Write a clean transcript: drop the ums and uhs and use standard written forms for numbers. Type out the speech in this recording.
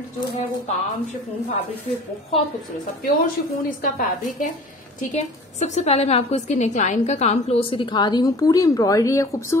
जो है वो काम शिफून फैब्रिक में बहुत खूबसूरत सा प्योर शिफून इसका फैब्रिक है, ठीक है। सबसे पहले मैं आपको इसके नेकलाइन का काम क्लोज से दिखा रही हूँ। पूरी एम्ब्रॉयडरी है, खूबसूरत।